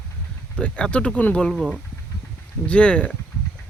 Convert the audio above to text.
তো এতটুকুন বলবো যে।